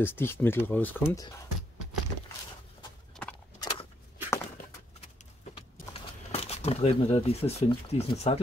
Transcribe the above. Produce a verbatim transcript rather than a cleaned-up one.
Das Dichtmittel rauskommt. Dann dreht man da dieses, diesen Sattel.